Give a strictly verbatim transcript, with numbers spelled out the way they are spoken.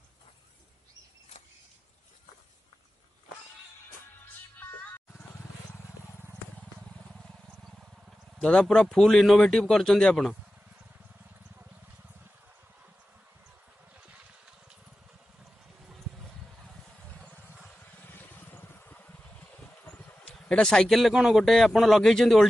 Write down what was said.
ଦାଦା, ପୁରା ଫୁଲ୍ ଇନୋଭେଟିଭ୍ କରିଛନ୍ତି ଆପଣ। ଏଇଟା ସାଇକେଲରେ କ'ଣ ଗୋଟେ ଆପଣ ଲଗେଇଛନ୍ତି?